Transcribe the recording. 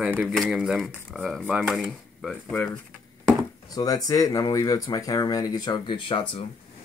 I ended up giving them my money, but whatever. So that's it, and I'm going to leave it up to my cameraman to get y'all good shots of them.